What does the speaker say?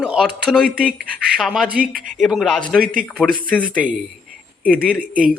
অর্থনৈতিক, সামাজিক এবং রাজনৈতিক পরিস্থিতিতে এদের এই